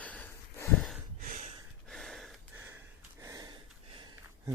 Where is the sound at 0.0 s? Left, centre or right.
Centre.